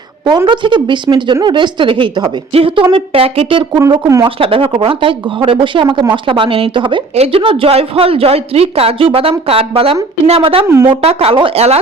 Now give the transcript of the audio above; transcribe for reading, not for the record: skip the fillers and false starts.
15 থেকে 20 মিনিটের জন্য রেস্টে রেখে দিতে হবে। যেহেতু আমি প্যাকেটের কোন রকম মশলা ব্যবহার করবো না, তাই ঘরে বসে আমাকে মশলা বানিয়ে নিতে হবে। এর জন্য জয়ফল, জয়ত্রী, কাজু বাদাম, কাঠবাদাম, বাদাম, মোটা কালো এলাচ।